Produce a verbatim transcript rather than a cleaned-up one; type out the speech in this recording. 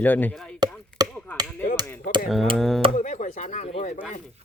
เลิศนี่ ก็ได้อีกกันโอ้ข้างนั้นได้บ่แม่น เออ เบิ่งแม่ข่อยสาน้ำบ่แม่นบ่แม่